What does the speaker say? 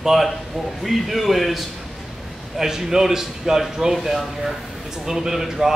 But what we do is, as you notice, if you guys drove down here, it's a little bit of a drive.